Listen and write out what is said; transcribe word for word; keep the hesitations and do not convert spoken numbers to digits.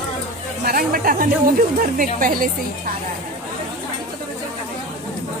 मरंग बेटा है वो भी उधर में पहले से ही खा रहा है।